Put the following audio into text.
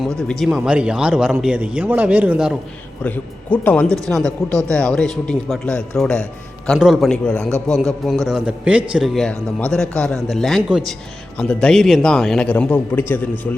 போது விஜிமா மாதிரி யாரும் வர முடியாது. எவ்வளோ பேர் இருந்தாலும் ஒரு கூட்டம் வந்துருச்சுன்னா அந்த கூட்டத்தை அவரே ஷூட்டிங் ஸ்பாட்டில் க்ரௌடை கண்ட்ரோல் பண்ணிக்குவார். அங்கே போ அங்கே போங்கிற அந்த பேச்சு இருக்க, அந்த மதுரைக்கார அந்த லாங்குவேஜ், அந்த தைரியம் தான் எனக்கு ரொம்பவும் பிடிச்சதுன்னு சொல்லி.